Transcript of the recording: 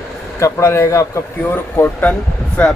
कपड़ा रहेगा आपका प्योर कॉटन।